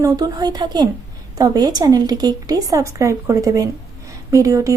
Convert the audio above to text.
নতুন হয়ে থাকেন তবে চ্যানেলটিকে একটি সাবস্ক্রাইব করে দেবেন। ভিডিওটি।